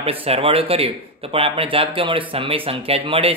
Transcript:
આપણે સરવાળો કર્યો તો પણ આપણે જવાબ કેવો મળે? સમય સંખ્યા જ મળે.